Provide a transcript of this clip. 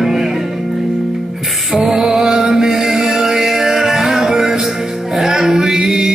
For the million hours that we.